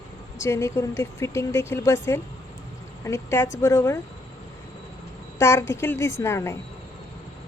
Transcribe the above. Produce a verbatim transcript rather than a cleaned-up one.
जेणेकरून ते फिटिंग देखील बसेल आणि त्याचबरोबर तार देखील दिसणार नाही.